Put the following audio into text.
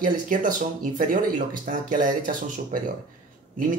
A la izquierda son inferiores y los que están aquí a la derecha son superiores. Límite.